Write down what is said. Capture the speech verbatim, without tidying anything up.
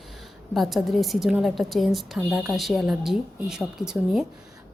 বাচ্চাদের এই সিজনাল একটা চেঞ্জ, ঠান্ডা, কাশি, অ্যালার্জি, এই সব কিছু নিয়ে।